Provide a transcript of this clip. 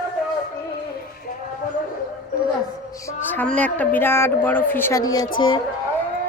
সামনে একটা বিরাট বড় ফিশারি আছে।